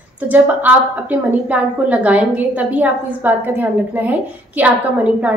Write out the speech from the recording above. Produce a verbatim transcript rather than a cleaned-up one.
तो जब आप अपने मनी प्लांट को लगाएंगे तभी आपको इस बात का ध्यान रखना है कि आपका मनी प्लांट।